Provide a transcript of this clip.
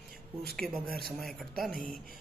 उसके बगैर समय कटता नहीं।